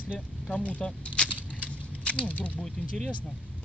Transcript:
Если кому-то, ну, вдруг будет интересно.